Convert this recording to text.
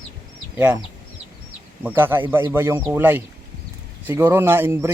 Yan. Magkakaiba-iba yung kulay. Siguro na inbreed.